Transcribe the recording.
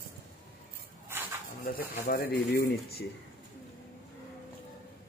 আমরা যে খাবারের রিভিউ নিচ্ছি।